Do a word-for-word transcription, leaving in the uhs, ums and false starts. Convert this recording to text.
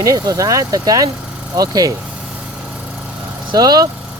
Minit sepuluh saat, tekan OK. So.